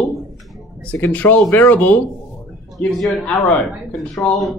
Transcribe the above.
So control variable gives you an arrow. Control.